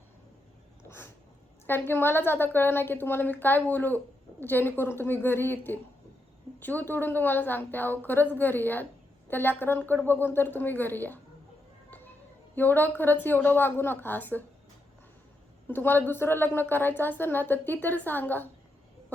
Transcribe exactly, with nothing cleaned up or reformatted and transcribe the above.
कारण की मलाच आता कळेना की तुम्हाला मी काय बोलू जेणेकरून तुम्ही घरी येतील. जीव तोडून तुम्हाला सांगते, अहो खरंच घरी या. त्या लेकरांकडे बघून तर तुम्ही घरी या. एवढं खरंच एवढं वागू नका असं. तुम्हाला दुसरं लग्न करायचं असेल ना तर ती तरी सांगा.